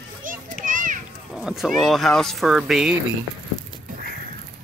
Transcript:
Oh, it's a little house for a baby.